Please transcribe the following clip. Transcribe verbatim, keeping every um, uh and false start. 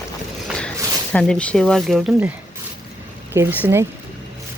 Sende bir şey var gördüm de. Gerisi ne?